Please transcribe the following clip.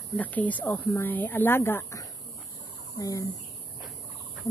The case of my alaga. Ayan.